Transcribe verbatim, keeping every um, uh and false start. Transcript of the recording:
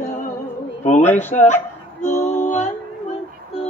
Full lace up. The one with the